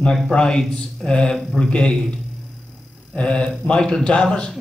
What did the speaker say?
MacBride's brigade. Michael Davitt